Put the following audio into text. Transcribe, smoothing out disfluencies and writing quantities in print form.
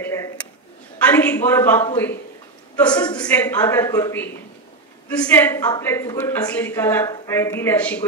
घेतल्यात. आनीक एक बरो बापूय, तसोच दुसऱ्यांक आदार करपी, दुसऱ्यांक आपल्याक फुकट आसलेली कला ताणें दिल्या, शिकयल्या.